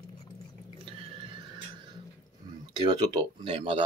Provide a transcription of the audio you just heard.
手はちょっとね、まだ。